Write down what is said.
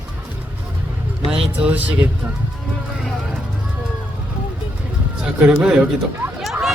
많이 더우시겠다. 자, 그리고 여기도.